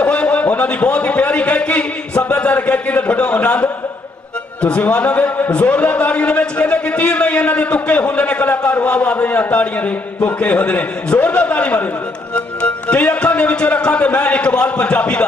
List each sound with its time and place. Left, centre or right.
0.0 s a man's voice: left